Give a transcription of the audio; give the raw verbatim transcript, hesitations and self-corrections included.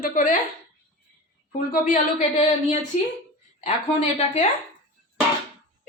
করে ফুলকপি আলু কেটে নিয়েছি। এখন এটাকে।